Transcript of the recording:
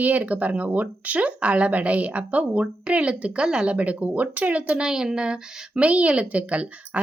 இருக்கு பாருங்க, ஒற்று அளபடை. அப்போ ஒற்றெழுத்துக்கள் அளபெடுக்கும். ஒற்றெழுத்துனா என்ன? மெய் எழுத்துக்கள்.